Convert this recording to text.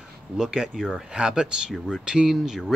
Look at your habits, your routines, your